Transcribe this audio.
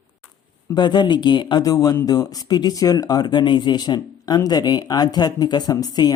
ಬದಲಿಗೆ ಅದು ಒಂದು ಸ್ಪಿರಿಚುವಲ್ ಆರ್ಗನೈಸೇಷನ್, ಅಂದರೆ ಆಧ್ಯಾತ್ಮಿಕ ಸಂಸ್ಥೆಯಾಗಿದೆ.